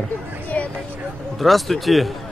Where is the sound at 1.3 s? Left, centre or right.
Centre.